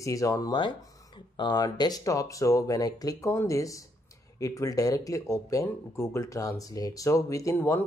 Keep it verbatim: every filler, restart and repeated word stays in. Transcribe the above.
Is on my uh, desktop. So when I click on this, it will directly open Google Translate. So within one